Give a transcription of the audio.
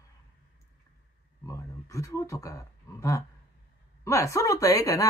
まあ、ぶどうとか、まあ、揃ったらええかな。